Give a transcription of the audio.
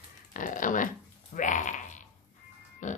เอามา